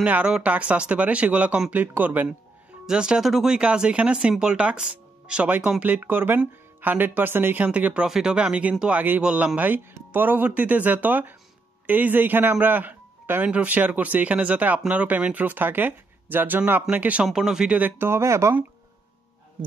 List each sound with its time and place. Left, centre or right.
0.0 s speech: right
2.9 s speech: centre
5.8 s speech: right
7.6 s speech: right
8.1 s speech: centre
9.6 s a man's voice: right
17.3 s speech: centre
17.7 s speech: right
18.2 s speech: right